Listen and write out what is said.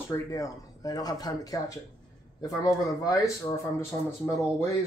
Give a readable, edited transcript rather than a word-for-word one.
Straight down. I don't have time to catch it. If I'm over the vise or if I'm just on this metal ways.